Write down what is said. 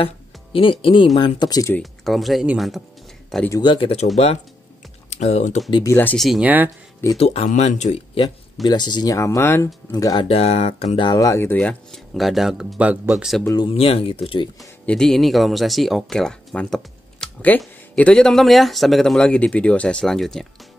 Ini mantap sih cuy. Kalau menurut saya ini mantap. Tadi juga kita coba untuk di bilah sisinya, dia itu aman cuy ya. Bilah sisinya aman, nggak ada kendala gitu ya, nggak ada bug-bug sebelumnya gitu cuy. Jadi ini kalau menurut saya sih oke lah, mantep. Oke, itu aja teman-teman ya. Sampai ketemu lagi di video saya selanjutnya.